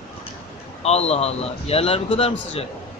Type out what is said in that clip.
Allah Allah. Yerler bu kadar mı sıcak?